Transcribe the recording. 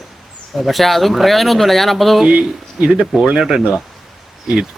പക്ഷേ അതും പ്രയോജനമൊന്നുമില്ല. ഞാൻ 50 ഇതിന്റെ പോളിനേറ്റർ എന്നതാ ഈ?